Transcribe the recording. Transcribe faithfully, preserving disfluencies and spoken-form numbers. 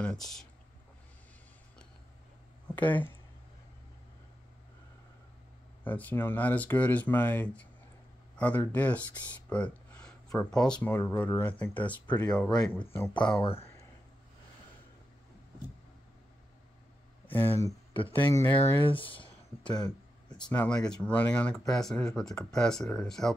Minutes. Okay. That's, you know, not as good as my other discs, but for a pulse motor rotor, I think that's pretty all right with no power. And the thing there is that it's not like it's running on the capacitors, but the capacitor is helping.